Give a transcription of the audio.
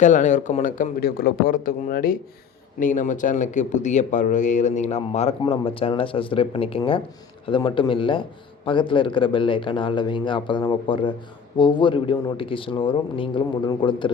மக்கள் அனைவருக்கும் வணக்கம். வீடியோக்குள்ளே போகிறதுக்கு முன்னாடி நீங்கள் நம்ம சேனலுக்கு புதிய பார்வையாக இருந்தீங்கன்னா மறக்காம நம்ம சேனலை சப்ஸ்கிரைப் பண்ணிக்கோங்க. அது மட்டும் இல்லை, பக்கத்தில் இருக்கிற பெல் ஐக்கான ஆளில் வைங்க. அப்போ தான் நம்ம போடுற ஒவ்வொரு வீடியோ நோட்டிஃபிகேஷனும் வரும். நீங்களும் உடனுக்குடன்.